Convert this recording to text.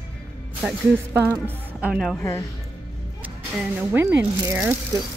Is that Goosebumps? Oh no, her. And women here, Scoop.